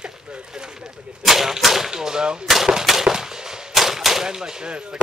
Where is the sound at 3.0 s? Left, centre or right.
Centre.